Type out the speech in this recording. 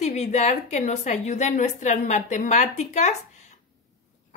Actividad que nos ayuda en nuestras matemáticas.